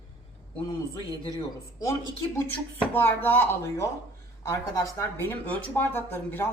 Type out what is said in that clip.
Unumuzu yediriyoruz. Un 2,5 su bardağı alıyor. Arkadaşlar, benim ölçü bardaklarım biraz